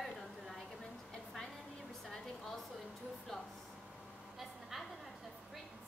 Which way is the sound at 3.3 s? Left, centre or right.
Centre.